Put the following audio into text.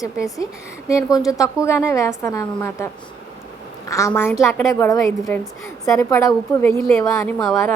చెప్పేసి నేను కొంచెం తక్కువగానే వేస్తాను అనమాట. మా ఇంట్లో అక్కడే గొడవ అయింది ఫ్రెండ్స్, సరిపడా ఉప్పు వెయ్యలేవా అని మా వారు.